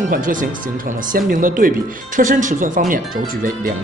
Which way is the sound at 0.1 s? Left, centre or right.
Right.